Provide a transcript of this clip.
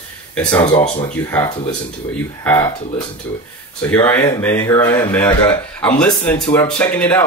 It sounds awesome. Like, you have to listen to it. You have to listen to it. So here I am, man. Here I am, man. I'm listening to it. I'm checking it out.